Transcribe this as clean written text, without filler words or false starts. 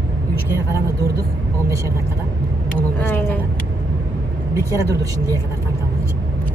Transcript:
3 kere falan da durduk 15'er dakikada. 10-15 dakikada. Bir kere durduk şimdiye kadar tank almak için.